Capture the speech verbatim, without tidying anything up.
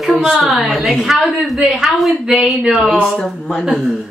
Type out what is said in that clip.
Come on, like how did they, how would they know? Waste of money.